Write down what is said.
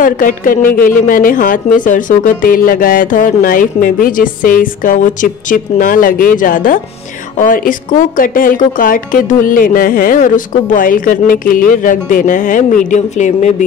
और कट करने के लिए मैंने हाथ में सरसों का तेल लगाया था और नाइफ में भी, जिससे इसका वो चिप चिप ना लगे ज़्यादा। और इसको कटहल को काट के धुल लेना है और उसको बॉईल करने के लिए रख देना है मीडियम फ्लेम में।